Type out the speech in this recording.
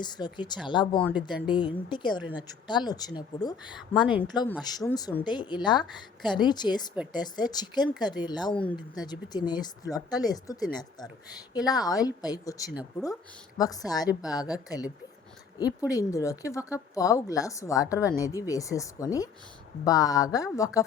రైస్లోకి చాలా బాగుండిద్దండి. ఇంటికి ఎవరైనా చుట్టాలు వచ్చినప్పుడు మన ఇంట్లో మష్రూమ్స్ ఉంటే ఇలా కర్రీ చేసి పెట్టేస్తే చికెన్ కర్రీలా ఉండిద్దని చెప్పి తినేస్తూ లొట్టలేస్తూ తినేస్తారు. ఇలా ఆయిల్ పైకి వచ్చినప్పుడు ఒకసారి బాగా కలిపి ఇప్పుడు ఇందులోకి ఒక పావు గ్లాస్ వాటర్ అనేది వేసేసుకొని బాగా ఒక